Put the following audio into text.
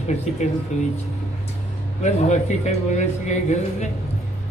स्पष्टीकरण करू इच्छितो. बस, बाकी काही बोलायची काही गरज नाही.